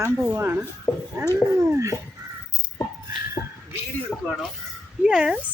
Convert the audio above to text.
ഞാൻ പോവാണ്. Video എടുക്കുവാണോ? Yes.